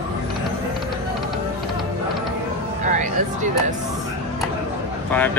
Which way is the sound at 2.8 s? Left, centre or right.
Right.